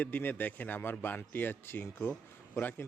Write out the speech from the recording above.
দিনে দেখেন আমার বান্টি আর চিঙ্কু, ওরা কিন্তু।